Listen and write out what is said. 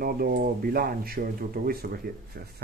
Nodo bilancio in tutto questo, perché